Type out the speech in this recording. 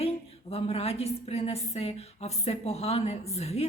Вам радість принесе, а все погане згине.